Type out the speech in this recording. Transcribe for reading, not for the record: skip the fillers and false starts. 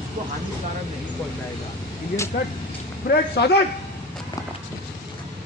तो हानिकारक नहीं पहुंचाएगा। Clear cut, break साधन।